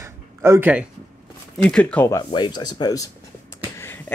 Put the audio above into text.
Okay, you could call that waves, I suppose.